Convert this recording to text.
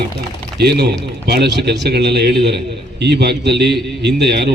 ಏನು ಬಹಳಷ್ಟು ಕೆಲಸಗಳನ್ನೆಲ್ಲ ಹೇಳಿದ್ದಾರೆ. ಈ ಭಾಗದಲ್ಲಿ ಹಿಂದೆ ಯಾರು.